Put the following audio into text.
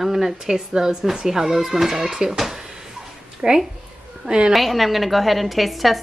I'm gonna taste those and see how those ones are too. Great. And I'm gonna go ahead and taste test.